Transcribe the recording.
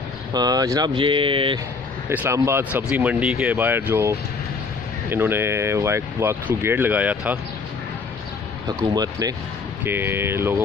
जनाब, ये इस्लामाबाद सब्ज़ी मंडी के बाहर जो इन्होंने walk through gate लगाया था हुकूमत ने कि लोगों।